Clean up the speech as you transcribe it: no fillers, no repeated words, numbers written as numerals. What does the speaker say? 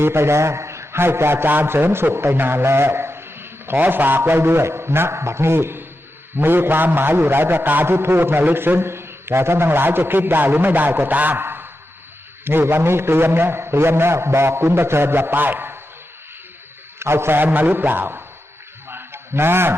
ไปแล้ว ให้แก่อาจารย์เสริมสุขไปนานแล้ว ขอฝากไว้ด้วยณบัดนี้ มีความหมายอยู่หลายประการที่พูดนะลึกซึ้งแต่ท่านทั้งหลายจะคิดได้หรือไม่ได้ก็ตาม นี่วันนี้เตรียมแล้วเตรียมแล้วบอกคุณประเสริฐอย่าไป เอาแฟนมาหรือเปล่า นั่น